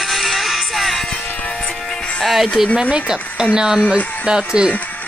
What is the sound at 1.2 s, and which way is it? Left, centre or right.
Music, left.